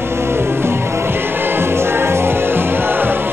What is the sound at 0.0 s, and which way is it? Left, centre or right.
Music, right.